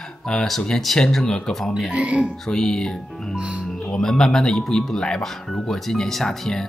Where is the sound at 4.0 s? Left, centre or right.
Centre.